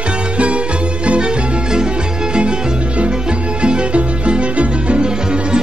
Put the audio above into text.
(no speech)